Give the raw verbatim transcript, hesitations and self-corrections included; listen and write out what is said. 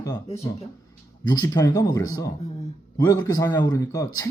어, 몇십 평? 육십 평인가 뭐 그랬어. 응. 왜 그렇게 사냐고 그러니까 책.